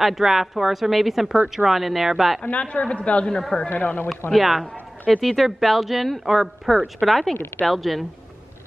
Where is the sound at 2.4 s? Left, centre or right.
Left.